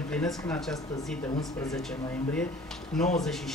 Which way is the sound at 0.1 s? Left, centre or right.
Centre.